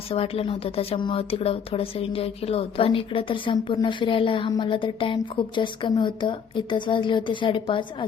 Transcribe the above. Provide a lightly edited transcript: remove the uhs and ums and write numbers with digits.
असं वाटलं नव्हतं, त्याच्यामुळं तिकडं थोडंसं एन्जॉय केलं होतं. पण इकडं तर संपूर्ण फिरायला आम्हाला तर टाइम खूप जास्त कमी होतं. इथंच वाजले होते 5:30.